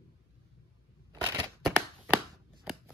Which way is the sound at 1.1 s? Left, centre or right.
Centre.